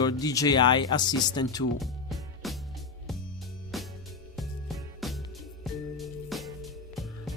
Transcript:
DJI Assistant 2.